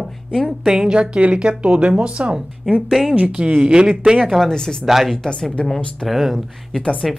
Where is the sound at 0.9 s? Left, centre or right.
Right.